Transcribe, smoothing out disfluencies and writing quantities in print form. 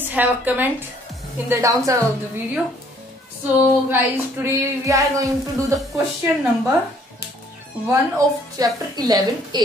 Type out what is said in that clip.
Have a comment in the downside of the video. So guys, today we are going to do the question number 1 of chapter 11A.